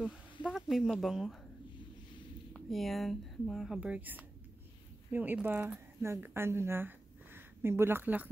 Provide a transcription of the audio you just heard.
Bakit may mabango? Ayan, mga kaberks. Yung iba, nag ano na, may bulaklak.